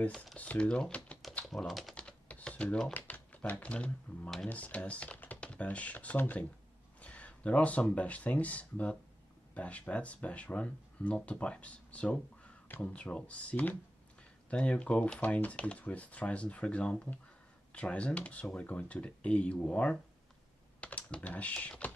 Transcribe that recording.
With sudo, voila, sudo pacman minus s bash something. There are some bash things, but bash bats, bash run, not the pipes. So Control C. Then you go find it with Trizen, for example. Trizen, so we're going to the AUR bash.